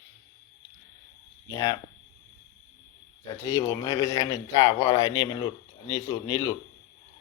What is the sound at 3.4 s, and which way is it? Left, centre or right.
Speech, centre.